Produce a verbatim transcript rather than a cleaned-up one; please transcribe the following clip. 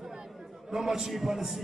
Number three on the.